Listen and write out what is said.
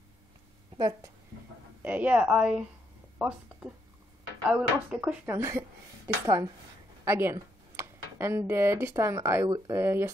But yeah, I will ask a question this time again, and this time I just.